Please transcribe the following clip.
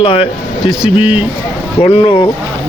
TCB পণ্য।